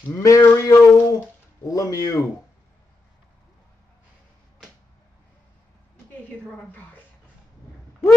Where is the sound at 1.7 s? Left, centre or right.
Left.